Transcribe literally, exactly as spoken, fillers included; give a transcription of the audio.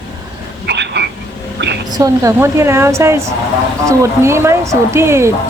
ชนกับงวดที่แล้วใช่สูตรนี้ไหมสูตรที่